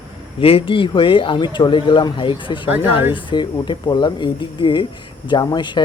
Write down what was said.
Ready হয়ে আমি চলে গেলাম হাইক্সের সামনে। হাইক্সে উঠে পড়লাম। এই দিক দিয়ে জামাই।